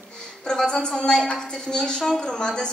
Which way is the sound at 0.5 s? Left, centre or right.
Centre.